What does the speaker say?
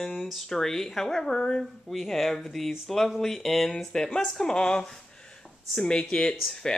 Straight. However, we have these lovely ends that must come off to make it